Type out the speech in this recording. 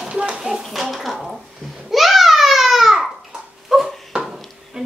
Look! Oh.